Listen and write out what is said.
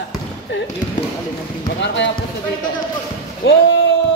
Parang kaya posto dito. Oh!